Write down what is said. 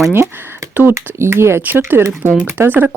Тут є 4 пункти.